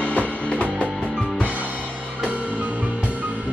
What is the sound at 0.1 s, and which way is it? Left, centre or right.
Music, left.